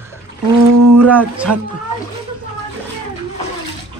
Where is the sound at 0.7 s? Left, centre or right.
Right.